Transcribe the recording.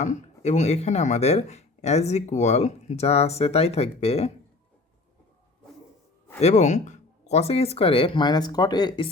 এবং এখানে আমাদের অ্যাজ ইকুয়াল যা আছে তাই থাকবে এবং কসেক স্কোয়ারে মাইনাস কট এ।